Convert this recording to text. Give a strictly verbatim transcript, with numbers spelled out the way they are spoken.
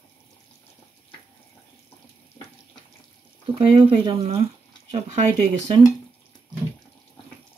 তুকাইও পাইলাম না, সব হাইড হয়ে গেছেন।